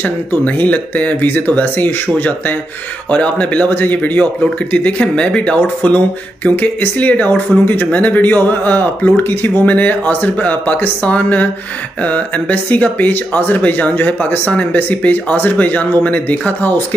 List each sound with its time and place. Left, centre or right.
0.0 s speech: left
3.1 s speech: left